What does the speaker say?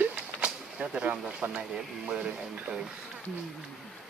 ចុះទៅរំតែប៉ុណ្ណេះទៀតមើលរឿងអីមិនឃើញ។